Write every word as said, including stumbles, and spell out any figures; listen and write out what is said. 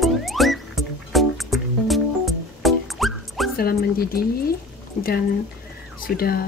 Setelah mendidih dan sudah.